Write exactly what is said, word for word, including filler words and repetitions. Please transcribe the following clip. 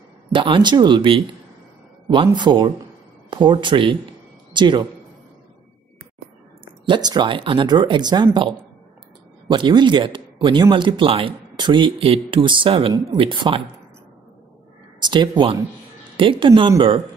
The answer will be one four four three zero. Let's try another example. What you will get when you multiply three eight two seven with five. Step one. Take the number.